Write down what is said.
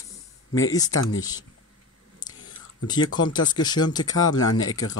Mehr ist da nicht. Und hier kommt das geschirmte Kabel an der Ecke raus.